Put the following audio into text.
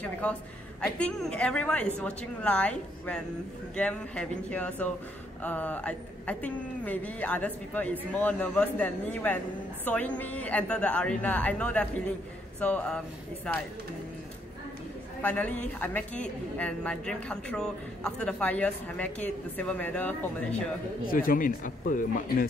Because I think everyone is watching live when game having here, so I think maybe others people is more nervous than me when seeing me enter the arena. I know that feeling. So it's like finally I make it and my dream come true. After the 5 years, I make it the silver medal for Malaysia. So Chong Min, apa makna